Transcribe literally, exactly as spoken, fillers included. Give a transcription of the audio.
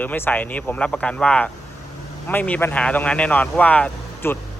รือไม่ใส่นี้ผมรับประกันว่า ไม่มีปัญหาตรงนั้นแน่นอน เพราะว่าจุด